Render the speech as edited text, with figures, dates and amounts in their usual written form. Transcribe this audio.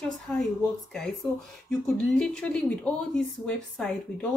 Just how it works, guys. So you could literally, with all this website, with all